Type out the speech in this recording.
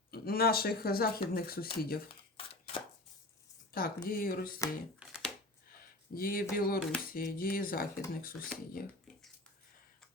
Наших західних сусідів. Так, дії Росії, дії Білорусі, дії західних сусідів.